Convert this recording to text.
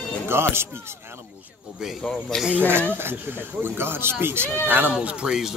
When God speaks, animals obey. Amen. When God speaks, animals praise the